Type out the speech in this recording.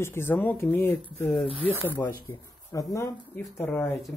Замок имеет две собачки. Одна и вторая. Тем